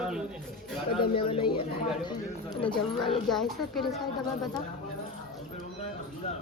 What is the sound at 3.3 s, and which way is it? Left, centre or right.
A woman's voice, centre.